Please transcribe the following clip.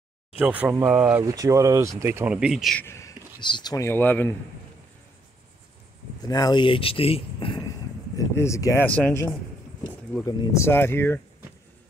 Joe from Ritchey Autos in Daytona Beach. This is 2011 Denali HD. It is a gas engine. Take a look on the inside here.